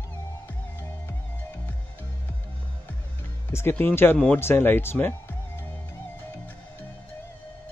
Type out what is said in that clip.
इसके 3-4 मोड्स हैं लाइट्स में।